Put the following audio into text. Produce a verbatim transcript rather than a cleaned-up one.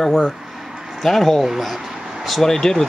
Where that hole went. So what I did with